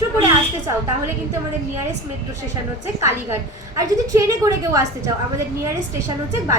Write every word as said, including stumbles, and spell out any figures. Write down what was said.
করে আসতে চাও তাহলে কিন্তু আমাদের nearest metro station হচ্ছে কালীঘাট। আর যদি ট্রেনে করে কেউ আসতে চাও, আমাদের নিয়ারেস্ট স্টেশন হচ্ছে।